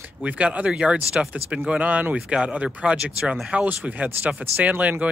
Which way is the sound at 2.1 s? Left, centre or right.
Right.